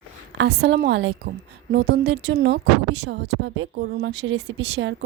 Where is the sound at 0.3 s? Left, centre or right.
Right.